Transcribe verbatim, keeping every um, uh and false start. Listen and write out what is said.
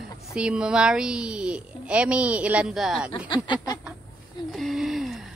Si Mari Emmy Ilandag.